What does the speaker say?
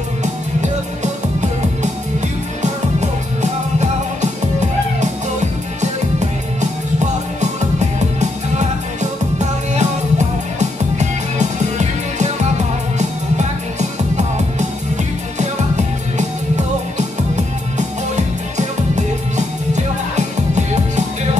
You never was a good. You can burn the book, I'm gone. So you can tell your friends what a fool I've been, and laugh and joke about me on the phone. You can tell my bones, go back into the phone. You can tell my feet to hit the floor. Or you can tell my lips, tell my fingertips, tell.